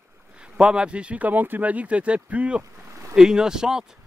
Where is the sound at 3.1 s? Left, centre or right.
Centre.